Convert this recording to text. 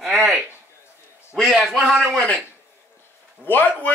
All right. We asked 100 women, what would